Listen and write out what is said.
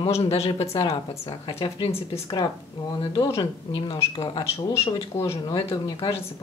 Можно даже и поцарапаться. Хотя, в принципе, скраб, он и должен немножко отшелушивать кожу, но это, мне кажется,